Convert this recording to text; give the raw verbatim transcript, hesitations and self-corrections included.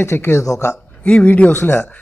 Check ചെയ്ത് നോക്കാം. ഈ വീഡിയോസിൽ.